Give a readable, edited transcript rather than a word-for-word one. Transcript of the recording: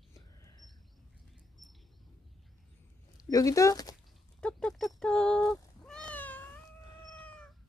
여기도 톡톡톡톡.